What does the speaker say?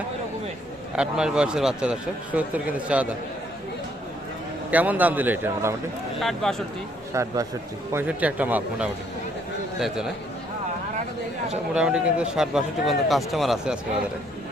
8 মাস বয়সের বাচ্চা দর্শক, 70 কিন্তু চা দাম। কেমন দাম দিল এটা মোটামুটি? 60-62। 60-62, 65 একটা মাপ মোটামুটি, তাই তো না? আচ্ছা, মোটামুটি কিন্তু 60-62 পর্যন্ত কাস্টমার আছে আজকে বাজারে।